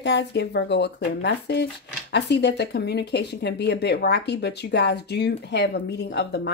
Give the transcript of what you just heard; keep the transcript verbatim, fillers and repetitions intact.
Guys, give Virgo a clear message. I see that the communication can be a bit rocky, but you guys do have a meeting of the mind.